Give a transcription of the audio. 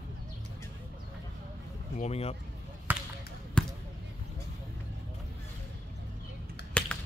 Warming up.